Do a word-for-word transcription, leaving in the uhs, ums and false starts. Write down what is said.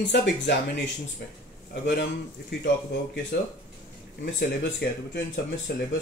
इन सब एग्जामिनेशंस में अगर हम if you talk about के सर इनमें सिलेबस क्या है, तो बच्चों इन सब में सिलेबस।